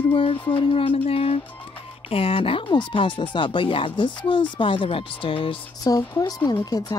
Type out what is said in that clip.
Word floating around in there. And I almost passed this up, but yeah, this was by the registers. So of course me and the kids